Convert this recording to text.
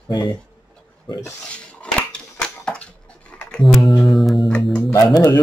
Fue, pues, al menos yo.